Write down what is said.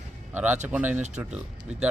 Rachakonda institute.